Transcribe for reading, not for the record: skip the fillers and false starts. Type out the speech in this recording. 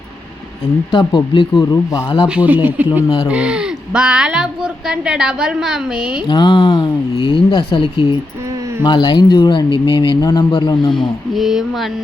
ఎంత పబ్లిక్ ఊరు బాలాపూర్లో ఎట్లున్నారు. బాలాపూర్ కంటే డబల్ మమ్మీ. ఏంది అసలుకి? మా లైన్ చూడండి, మేము ఎన్నో నంబర్లో ఉన్నాము. ఏమన్నా.